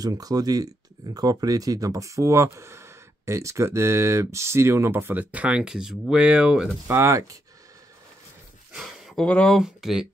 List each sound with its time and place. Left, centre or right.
0.0 s speech: right; by 6.7 s centre
6.9 s speech: right
8.7 s a sound: centre
9.2 s speech: centre
9.6 s speech: centre